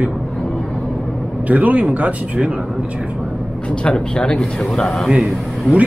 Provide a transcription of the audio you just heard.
되도록이면 같이 주행을 안 하는 게 제일 좋아요. 큰 차는 피하는 게 최고다. 예, 예. 우리.